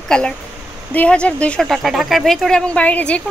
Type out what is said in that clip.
Colour, 2200 টাকা। ঢাকার ভেতরে এবং বাইরে যে কোনো।